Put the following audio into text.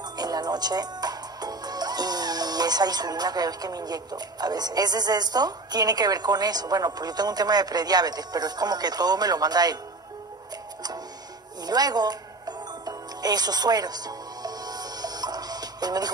En la noche y esa insulina que ves que me inyecto a veces. ¿Ese es esto? Tiene que ver con eso. Bueno, porque yo tengo un tema de prediabetes, pero es como que todo me lo manda él. Y luego, esos sueros. Él me dijo,